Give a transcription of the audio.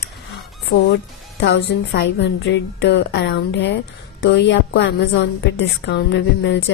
4500 around है। तो ये आपको अमेज़ोन पे डिस्काउंट में भी मिल जाए।